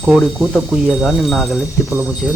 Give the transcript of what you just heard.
కోడి కూత కుయ్యగానే నాగలెత్తి పొలము.